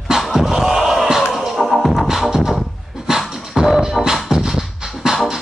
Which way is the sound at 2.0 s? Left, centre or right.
Centre.